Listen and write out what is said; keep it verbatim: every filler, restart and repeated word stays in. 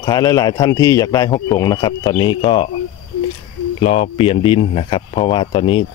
ค้าหลายๆท่านที่อยากได้ฮกหลงนะครับ ตอนนี้ก็ รอเปลี่ยนดินนะครับ เพราะว่าตอนนี้